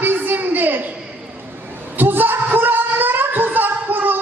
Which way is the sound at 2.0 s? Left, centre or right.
Right.